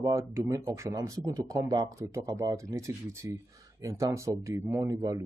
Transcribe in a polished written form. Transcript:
About domain auction, I'm still going to come back to talk about the nitty-gritty in terms of the money value.